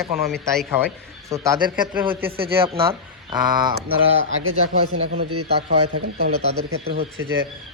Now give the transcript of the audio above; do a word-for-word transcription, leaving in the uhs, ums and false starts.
এখনও আমি তাই খাওয়াই। সো তাদের ক্ষেত্রে হইতেছে যে আপনার আপনারা আগে যা খাওয়াইছেন এখনও যদি তা খাওয়াই থাকেন, তাহলে তাদের ক্ষেত্রে হচ্ছে যে।